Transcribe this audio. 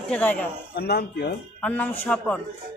জায়গা। ওর নাম কি? ওর নাম স্বপন।